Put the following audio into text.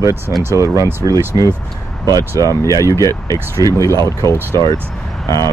Bit until it runs really smooth. But yeah, you get extremely loud cold starts.